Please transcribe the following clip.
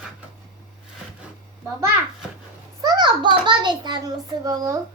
Baba. Sana baba desem nasıl olur?